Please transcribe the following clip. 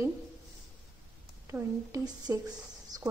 26 square.